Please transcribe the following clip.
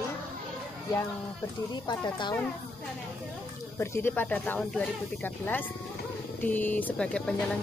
Yang berdiri pada tahun 2013 sebagai penyelenggara.